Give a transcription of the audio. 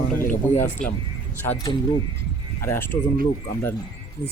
লেগে বইয়ে আসলাম। 7 জন লোক আর 8 জন লোক আমরা।